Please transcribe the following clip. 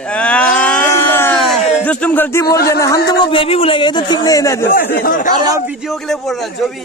दोस्त, तुम गलती बोल देना, हम तुमको बेबी बुलाएंगे, ये तो ठीक नहीं है ना दोस्त। अरे हम वीडियो के लिए बोल रहे हैं, जो भी।